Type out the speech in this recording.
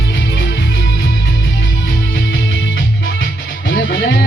ભલે ભલે.